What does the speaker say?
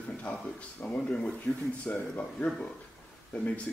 Different topics. I'm wondering what you can say about your book that makes it.